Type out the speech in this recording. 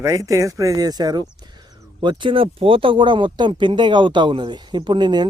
రైతు ఏం స్ప్రే చేశారు? వచ్చిన పూత కూడా మొత్తం పిందెగా అవుతా ఉన్నది. ఇప్పుడు నేను.